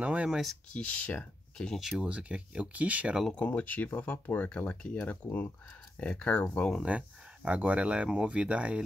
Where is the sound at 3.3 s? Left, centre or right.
Left.